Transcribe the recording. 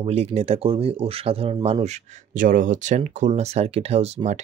আওয়ামী লীগ নেতাকর্মী ও সাধারণ মানুষ জড়ো হচ্ছেন খুলনা সার্কিট হাউস মাঠে।